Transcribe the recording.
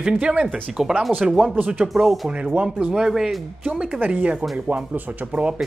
Definitivamente, si comparamos el OnePlus 8 Pro con el OnePlus 9, yo me quedaría con el OnePlus 8 Pro a